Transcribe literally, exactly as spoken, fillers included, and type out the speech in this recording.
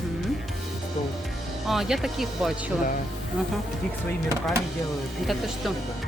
Мгм. Стол. А, я таких бачила. Да. Ага. Их своими руками делают. Да ты что?